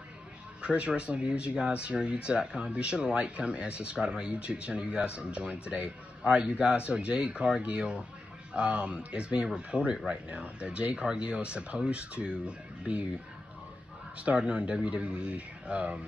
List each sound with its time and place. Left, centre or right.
0.6 s speech: right
14.2 s speech: right